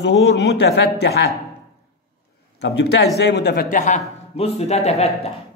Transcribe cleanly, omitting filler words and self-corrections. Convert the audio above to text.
زهور متفتحة. طب جبتها إزاي متفتحة؟ بص، تتفتح.